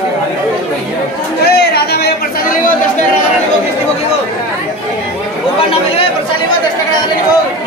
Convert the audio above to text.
এই রাধা ভাই প্রসাদ লিবো 10 টাকা রাধা নিবো, মিষ্টি ভোগ লিবো। ऊपर ना मिलवे प्रसाद लिबो 10 টাকা রাধা নিবো।